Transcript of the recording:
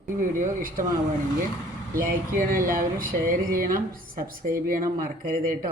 ഈ വീഡിയോ ഇഷ്ടമാവുകയാണെങ്കിൽ ലൈക്ക് ചെയ്യണം, എല്ലാവരും ഷെയർ ചെയ്യണം, സബ്സ്ക്രൈബ് ചെയ്യണം, മറക്കരുത് കേട്ടോ.